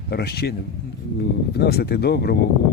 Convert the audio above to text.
Вносити добриво.